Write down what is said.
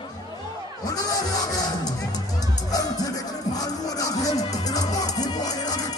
When you ready again? Empty the clip and load again. In a party boy, in a